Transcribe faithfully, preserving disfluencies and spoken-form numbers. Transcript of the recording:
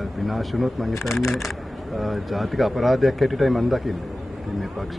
විනාශ වුණොත් මං හිතන්නේ ජාතික අපරාධයක් හැටියටයි මං දකින්නේ. ඉතින් මේ පක්ෂ.